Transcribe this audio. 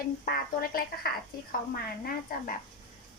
เป็นปลาตัวเล็กๆอะค่ะ ที่เขามาน่าจะแบบ